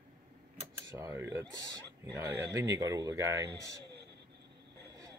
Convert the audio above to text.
So it's, you know, and then you got all the games.